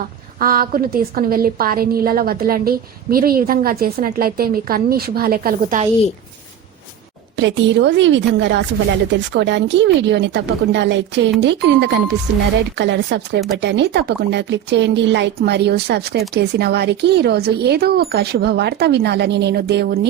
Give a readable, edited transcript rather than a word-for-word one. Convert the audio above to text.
ఆ ఆకును తీసుకుని వెళ్ళి పారే నీళ్ళలో వదలండి. మీరు ఈ విధంగా చేసినట్లయితే మీకు అన్ని శుభాలే కలుగుతాయి. ప్రతిరోజు ఈ విధంగా రాశి ఫలాలు తెలుసుకోవడానికి వీడియోని తప్పకుండా లైక్ చేయండి. క్రింద కనిపిస్తున్న red colour subscribe button ని తప్పకుండా క్లిక్ చేయండి. లైక్ మరియు సబ్స్క్రైబ్ చేసిన వారికి ఈ రోజు ఏదో ఒక శుభవార్త వినాలని నేను దేవుణ్ణి.